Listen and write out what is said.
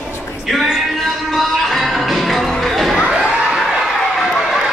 You ain't nothing but a hound dog.